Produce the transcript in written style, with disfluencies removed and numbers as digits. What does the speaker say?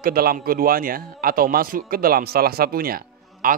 Ke dalam keduanya atau masuk ke dalam salah satunya.